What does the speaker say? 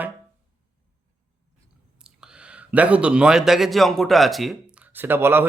দেখো তো, নয়ের দাগের যে অঙ্কটা আছে সেটা বলা।